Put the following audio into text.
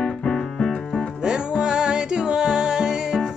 Then why do I